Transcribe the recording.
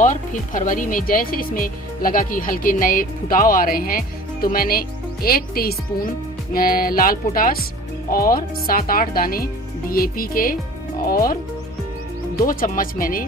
और फिर फरवरी में जैसे इसमें लगा कि हल्के नए फुटाव आ रहे हैं तो मैंने 1 टीस्पून लाल पोटाश और 7-8 दाने DAP के और 2 चम्मच मैंने